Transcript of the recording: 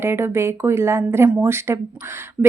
ಎರಡು ಬೇಕು, ಇಲ್ಲಾಂದರೆ 3 ಸ್ಟೆಪ್.